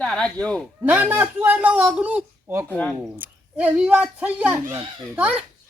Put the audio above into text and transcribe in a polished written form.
તારા જેવો. ના ના, શું એટલે ઓગણું. ઓકું. એવી વાત છે યાર. એવી વાત છે. તાણ?